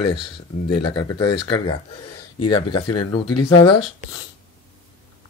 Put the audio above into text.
De la carpeta de descarga y de aplicaciones no utilizadas.